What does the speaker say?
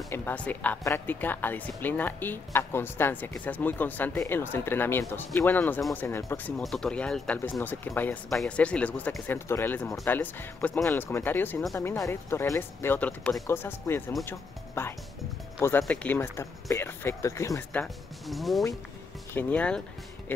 En base a práctica, a disciplina y a constancia, que seas muy constante en los entrenamientos. Y bueno, nos vemos en el próximo tutorial. Tal vez no sé qué vaya a ser. Si les gusta que sean tutoriales de mortales, pues pongan en los comentarios. Si no, también haré tutoriales de otro tipo de cosas. Cuídense mucho. Bye. Postdata, el clima está perfecto. El clima está muy genial.